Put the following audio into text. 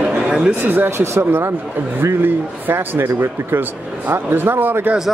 And this is actually something that I'm really fascinated with because there's not a lot of guys